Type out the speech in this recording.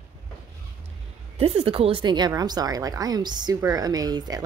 This is the coolest thing ever. I'm sorry. Like, I am super amazed at